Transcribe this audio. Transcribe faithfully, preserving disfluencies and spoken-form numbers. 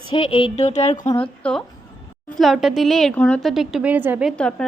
এই ডোটার ঘনত্ব। ফ্লাওয়ারটা দিলে এর ঘনত্বটা একটু বেড়ে যাবে। তো আপনারা।